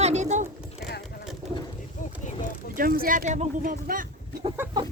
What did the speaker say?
Dito. Diyan mo si ate habang bumababa.